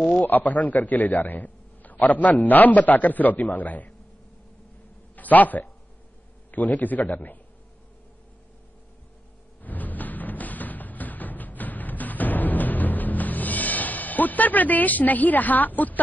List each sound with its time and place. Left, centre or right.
0.0 s a man's voice: left
5.1 s a man's voice: left
9.6 s music: left